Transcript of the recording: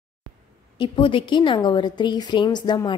இப்போதைக்கு நாங்கள் ஒரு 3 ஃப்ரேம்ஸ் தான்.